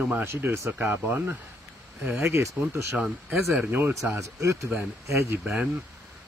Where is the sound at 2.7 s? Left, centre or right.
Right.